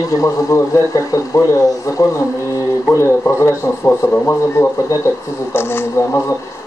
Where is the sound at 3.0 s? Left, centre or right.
Left.